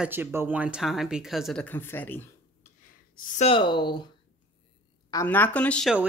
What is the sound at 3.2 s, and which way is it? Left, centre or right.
Speech, left.